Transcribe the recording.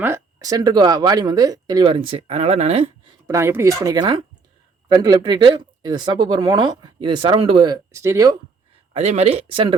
சென்டருக்கு வால்யூம் வந்து தெளிவாக இருந்துச்சு. அதனால் இப்போ நான் எப்படி யூஸ் பண்ணிக்கேன்னா, front left right, இது சப்பு மோனோ, இது சரவுண்டு ஸ்டீரியோ, அதே மாதிரி சென்டர்.